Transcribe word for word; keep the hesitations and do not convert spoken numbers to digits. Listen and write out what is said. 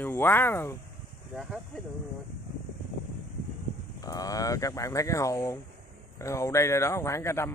Quá rồi. Dạ hết thấy được rồi. Ờ, các bạn thấy cái hồ không? Cái hồ đây là đó khoảng cả trăm.